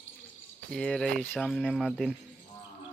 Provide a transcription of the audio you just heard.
ये रही सामने मादिन।